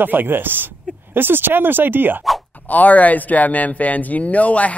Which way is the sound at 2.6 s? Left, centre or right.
Left.